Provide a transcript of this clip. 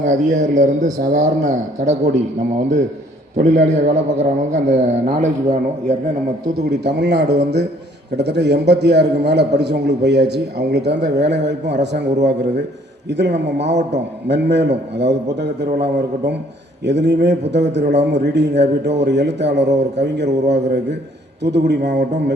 அதிகாரியிலேருந்து சாதாரண கடைக்கோடி நம்ம வந்து தொழிலாளியாக வேலை பார்க்குறவங்களுக்கு அந்த நாலேஜ் வேணும். ஏற்கனவே நம்ம தூத்துக்குடி தமிழ்நாடு வந்து கிட்டத்தட்ட 86க்கு மேலே படித்தவங்களுக்கு போயாச்சு. அவங்களுக்கு தகுந்த வேலை வாய்ப்பும் அரசாங்கம் உருவாக்குறது. இதில் நம்ம மாவட்டம் மென்மேலும், அதாவது புத்தக திருவிழாவாக இருக்கட்டும், எதுலேயுமே புத்தக திருவிழாவும் ரீடிங் ஹேபிட்டோ ஒரு எழுத்தாளரோ ஒரு கவிஞர் உருவாக்குறதுக்கு தூத்துக்குடி மாவட்டம்.